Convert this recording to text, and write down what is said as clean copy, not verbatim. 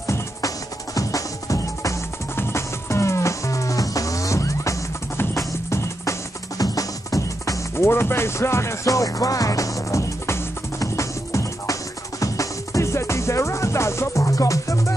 What a bass line is so fine. This is DJ Randall, so back up the bass.